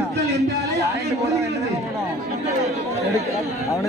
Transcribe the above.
என்றாலே.